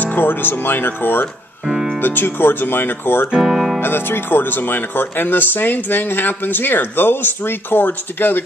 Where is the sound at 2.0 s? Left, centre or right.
Left.